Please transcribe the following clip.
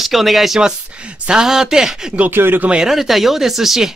しくお願いします。さーて、ご協力も得られたようですし、